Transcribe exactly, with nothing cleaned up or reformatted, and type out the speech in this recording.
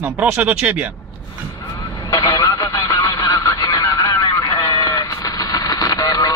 Proszę do ciebie. No tutaj mamy teraz godzinę nad ranem. E,